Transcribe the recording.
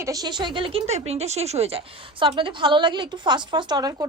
এটা শেষ হয়ে গেলে কিন্তু এই প্রিন্টটা শেষ হয়ে যায়। সো আপনাদের ভালো লাগলে একটু fast fast order.